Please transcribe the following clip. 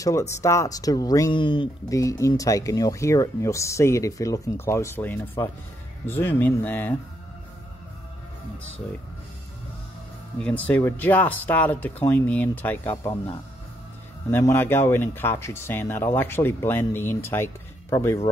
Till it starts to ring the intake, and you'll hear it and you'll see it if you're looking closely. And if I zoom in there, let's see, you can see we've just started to clean the intake up on that. And then when I go in and cartridge sand that, I'll actually blend the intake probably.